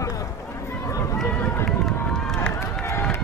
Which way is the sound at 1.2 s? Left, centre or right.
Left.